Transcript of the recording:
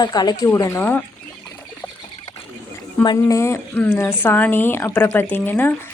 கலக்கி விடணும். மண், சாணி, அப்புறம் பார்த்திங்கன்னா.